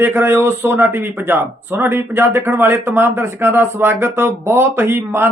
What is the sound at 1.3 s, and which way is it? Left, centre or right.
Speech, right.